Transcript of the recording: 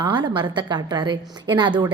ஆலமரத்தை காட்டுறாரு. ஏன்னா அதோட